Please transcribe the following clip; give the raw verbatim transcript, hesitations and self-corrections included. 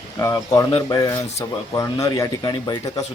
Corner बै सब corner या ठिकाणी बैठका.